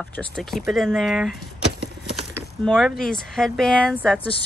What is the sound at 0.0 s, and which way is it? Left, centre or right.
Speech, centre.